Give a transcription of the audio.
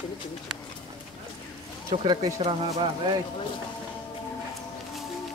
চোখের একটা ইশারা, হ্যাঁ বা এই।